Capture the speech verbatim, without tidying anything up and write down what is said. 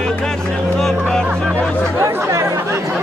Dersim zaf berz o.